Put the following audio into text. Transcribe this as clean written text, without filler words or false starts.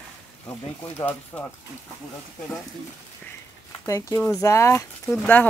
Estão bem coisados os sacos. Tem que procurar aqui um pedacinho. Tem que usar tudo da